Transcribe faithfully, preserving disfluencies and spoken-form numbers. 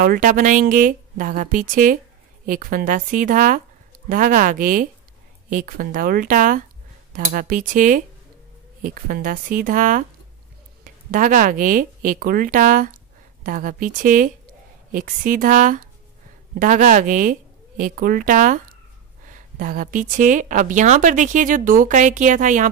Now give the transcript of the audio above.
उल्टा बनाएंगे, धागा पीछे, एक फंदा सीधा, धागा आगे, एक फंदा उल्टा, धागा पीछे, एक फंदा सीधा, धागा आगे, एक उल्टा, धागा पीछे, एक सीधा, धागा आगे, एक उल्टा, धागा पीछे। अब यहाँ पर देखिए जो दो का एक किया था यहाँ।